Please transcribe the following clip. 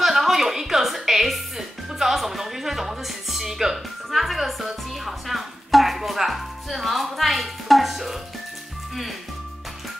然后有一个是 S，不知道什么东西，所以总共是17个。可是它这个蛇姬好像还不够大，是好像不太蛇。嗯。